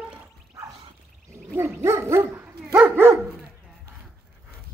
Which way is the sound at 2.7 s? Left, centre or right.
Centre.